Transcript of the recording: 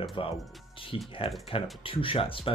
He had a kind of a two-shot special.